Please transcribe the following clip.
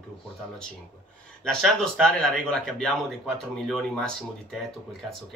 Più, portarlo a 5. Lasciando stare la regola che abbiamo dei 4 milioni massimo di tetto, quel cazzo che